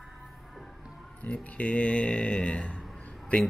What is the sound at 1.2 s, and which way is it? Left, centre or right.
Speech, left.